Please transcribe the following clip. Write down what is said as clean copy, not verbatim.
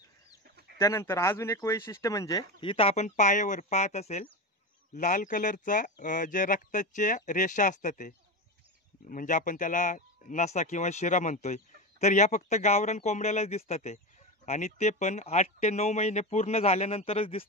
त्यानंतर अजून एक वैशिष्ट्य म्हणजे इथं आपण पायावर पाहत असेल लाल कलरचा जे रक्ताचे रेषा असतात ते, म्हणजे आपण त्याला नसा किंवा शिरा म्हणतोय, तर या फक्त गावरान कोंबड्यालाच दिसतात ते, आणि ते पण 8 ते 9 महिने पूर्ण झाल्यानंतरच दिसतात.